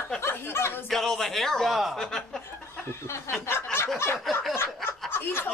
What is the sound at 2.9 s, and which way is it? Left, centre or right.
A woman's voice, left.